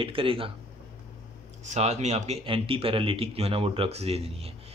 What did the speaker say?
करेगा, साथ में आपके एंटी पैरालिटिक जो है ना वो ड्रग्स they देनी है।